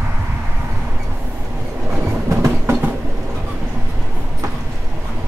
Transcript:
(no speech)